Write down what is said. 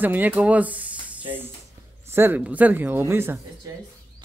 Ese muñeco vos. Chase. Sergio o Misa. Es Chase.